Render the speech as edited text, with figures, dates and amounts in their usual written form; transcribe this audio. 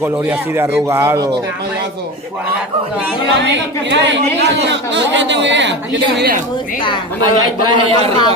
Color y así de arrugado. Yo tengo idea. Yo tengo idea. Allá hay traje allá arriba.